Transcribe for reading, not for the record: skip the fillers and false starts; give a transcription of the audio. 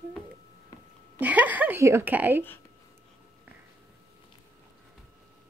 You okay?